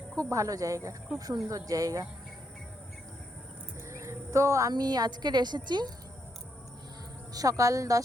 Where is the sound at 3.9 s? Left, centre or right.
Right.